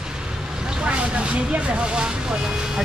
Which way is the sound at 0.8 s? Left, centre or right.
Right.